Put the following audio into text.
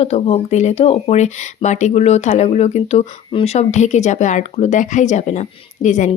তো ভোগ দিলে তো ওপরে বাটিগুলো থালাগুলো কিন্তু সব ঢেকে যাবে, আর্টগুলো দেখাই যাবে না ডিজাইন।